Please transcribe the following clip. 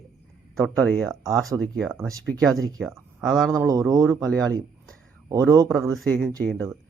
തൊട്ടറിയുക, ആസ്വദിക്കുക, നശിപ്പിക്കാതിരിക്കുക. അതാണ് നമ്മൾ ഓരോരോ മലയാളിയും ഓരോ പ്രകൃതി സ്നേഹിയും ചെയ്യേണ്ടത്.